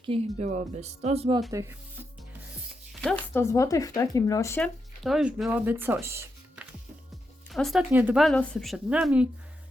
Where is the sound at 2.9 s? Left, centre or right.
Centre.